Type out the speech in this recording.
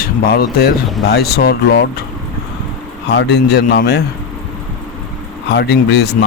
ভারতের viceroy Lord হার্ডিঞ্জের নামে Hardinge bridge.